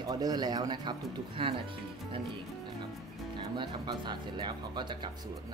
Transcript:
ออเดอร์แล้วนะครับทุกๆ 5 นาทีนั่นเองนะครับนะเมื่อทำความสะอาดเสร็จแล้วเขาก็จะกลับสู่